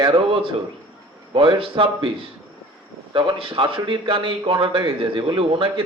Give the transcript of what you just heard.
13 বছর, বয়স 26। তখন শাশুড়ির কানে এই কণাটা গেছে, বলে ওনাকে।